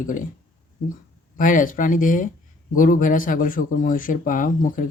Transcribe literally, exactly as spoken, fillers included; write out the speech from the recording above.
করে। ভাইরাস প্রাণীদেহে গরু, ভেড়া, ছাগল, শূকর, মহিষের পা, মুখের।